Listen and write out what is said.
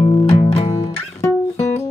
(no speech)